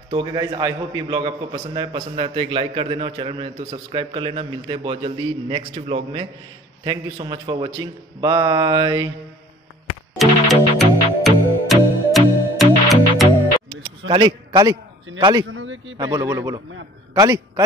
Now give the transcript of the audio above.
तो okay guys, I hope ये blog आपको पसंद आए। पसंद आए तो एक लाइक कर देना और चैनल में तो सब्सक्राइब कर लेना। मिलते हैं बहुत जल्दी नेक्स्ट ब्लॉग में। Thank you so much for watching, bye. Kali Kali Kali, हाँ बोलो बोलो बोलो, काली काली।